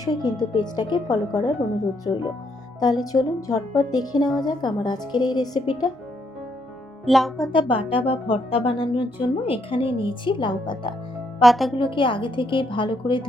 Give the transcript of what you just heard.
কিন্তু পেজটাকে ফলো করার অনুরোধ রইল। তাহলে চলুন ঝটপট দেখে নেওয়া যাক আমার আজকের এই রেসিপিটা। লাউ পাতা বাটা বা ভর্তা বানানোর জন্য এখানে নিয়েছি লাউ পাতা। পাতাগুলোকে আগে থেকে ভালো করে